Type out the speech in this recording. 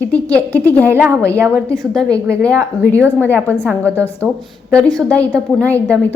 किती घ्यायला हवं यावरती सुद्धा वेगवेगळ्या व्हिडिओजमध्ये आपण सांगत असतो. तरीसुद्धा इथं पुन्हा एकदा मी.